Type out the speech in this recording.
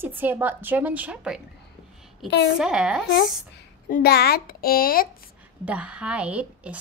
It say about German Shepherd? It says that it's the height is